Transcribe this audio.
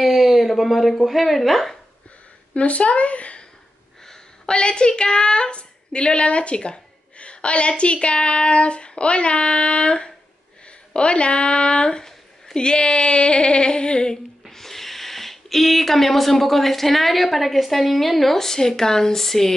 Lo vamos a recoger, ¿verdad? ¿No sabe? ¡Hola, chicas! Dile hola a la chica. ¡Hola, chicas! ¡Hola! ¡Hola! ¡Yeah! Y cambiamos un poco de escenario para que esta niña no se canse.